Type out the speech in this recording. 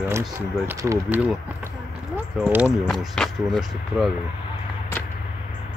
Ja mislim da je to bilo kao oni ono što su to nešto pravili.